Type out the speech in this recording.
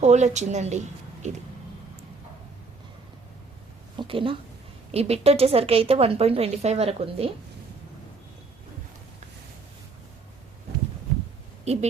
Whole వచ్చిందండి ఇది. ఓకేనా? ఈ బిట్ వచ్చేసరికి అయితే 1.25 వరకు ఉంది. ఈ బిట్.